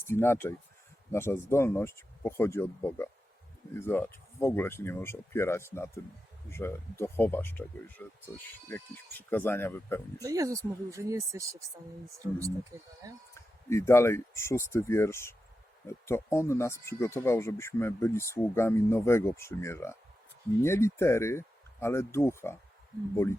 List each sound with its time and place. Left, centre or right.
0.0 s speech: centre
10.2 s speech: centre
13.3 s speech: centre